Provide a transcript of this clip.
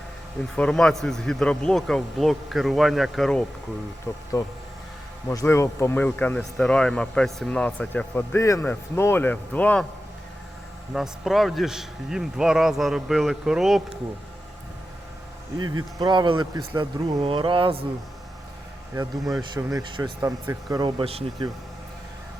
Інформацію з гідроблока в блок керування коробкою. Тобто, можливо, помилка нестираема P17 F1, F0, F2. Насправді ж їм два рази робили коробку і відправили після другого разу. Я думаю, що в них щось там, цих коробочників.